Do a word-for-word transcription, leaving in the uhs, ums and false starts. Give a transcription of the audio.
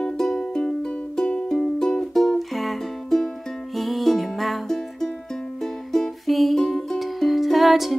Hat in your mouth, feet touching.